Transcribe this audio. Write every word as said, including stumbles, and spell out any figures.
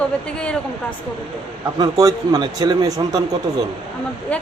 কবে থেকে এরকম কাজ করে। আপনার কয় মানে ছেলে মেয়ে সন্তান কতজন? আমার এক।